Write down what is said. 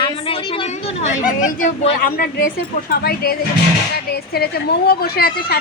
আমরা এখানে এই যে আমরা ড্রেসের সবাই ড্রেস ছেড়েছে, মৌও বসে আছে।